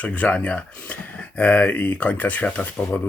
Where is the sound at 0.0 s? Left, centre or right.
Left.